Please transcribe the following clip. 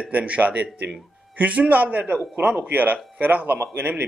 Müşahede ettim. Hüzünlü hallerde Kur'an okuyarak ferahlamak önemli.